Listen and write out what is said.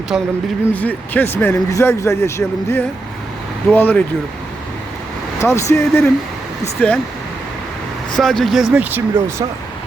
Tanrım, birbirimizi kesmeyelim, güzel güzel yaşayalım diye dualar ediyorum. Tavsiye ederim isteyen, sadece gezmek için bile olsa.